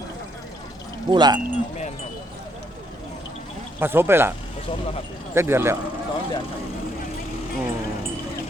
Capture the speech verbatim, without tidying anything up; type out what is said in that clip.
มูล่ะ แม่นครับ ผสมไปล่ะ ผสมแล้วครับ จักเดือนแล้ว สองเดือนครับ อืม